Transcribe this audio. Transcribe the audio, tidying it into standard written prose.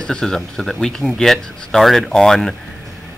Mysticism so that we can get started on